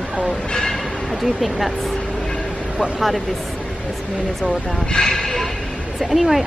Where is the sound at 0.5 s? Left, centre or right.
Left.